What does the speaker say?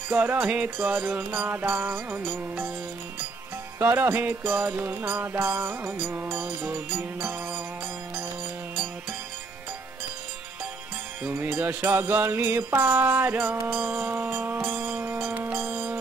করহে করুণা দান, করহে করুণা দান গোপীনাথ। তুমি তো সকলি পার।